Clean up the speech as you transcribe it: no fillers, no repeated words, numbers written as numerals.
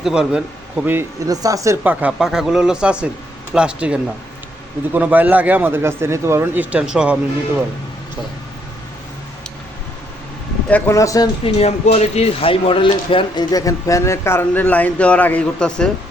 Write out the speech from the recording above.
নিতে পারবেন। খুবই এটা চাষের পাখা, পাখাগুলো হলো চাষের, প্লাস্টিকের না। যদি কোনো বাইর লাগে আমাদের কাছ থেকে নিতে পারবেন, স্ট্যান্ড সহ আপনি নিতে পারবেন। এখন আসেন প্রিমিয়াম কোয়ালিটির হাই মডেলের ফ্যান। এই দেখেন, ফ্যানের কারেন্টের লাইন দেওয়ার আগেই করতেছে।